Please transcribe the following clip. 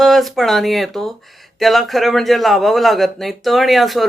सहजपणाने येतो. त्याला खरं म्हणजे लावावं लागत नाही. तण या.